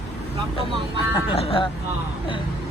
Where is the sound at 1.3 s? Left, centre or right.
Centre.